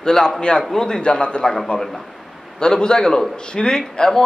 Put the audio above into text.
তাহলে আপনি আর কোনোদিন জান্নাতে লাগাল পাবেন না। তাহলে বোঝা গেল শিরিক এমন।